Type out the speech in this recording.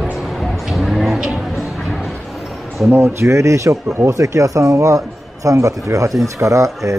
このジュエリーショップ、宝石屋さんは3月18日から、